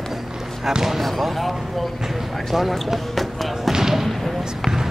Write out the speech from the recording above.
Half on, half off. Wax on, wax off.